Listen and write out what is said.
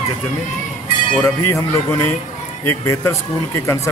झज्जर में। और अभी हम लोगों ने एक बेहतर स्कूल के कंसेप्ट।